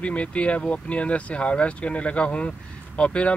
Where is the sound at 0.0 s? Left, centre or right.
Left.